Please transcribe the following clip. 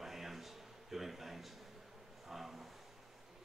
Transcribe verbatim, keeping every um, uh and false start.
My hands doing things. Um,